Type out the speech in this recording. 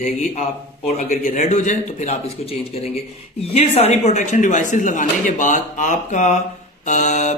जाएगी आप, और अगर ये रेड हो जाए तो फिर आप इसको चेंज करेंगे। ये सारी प्रोटेक्शन डिवाइसेस लगाने के बाद आपका।